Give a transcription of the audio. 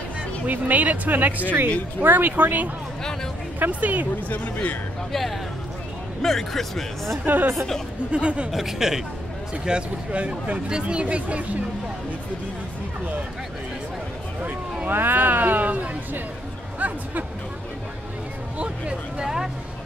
We've made it to the next tree. Where are we, Courtney? I don't know. Come see. Courtney's having a beer. Yeah. Merry Christmas. Okay. So, Cass, what kind of tree Disney Vacation Club. It's the DVC Club tree. Yeah, that's right. Wow. Look at that.